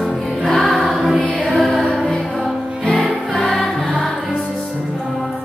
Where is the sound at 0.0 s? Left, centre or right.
Centre.